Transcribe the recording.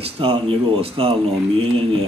Njegovo stalno mijenjanje.